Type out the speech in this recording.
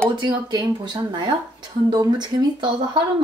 오징어 게임 보셨나요? 전 너무 재밌어서 하루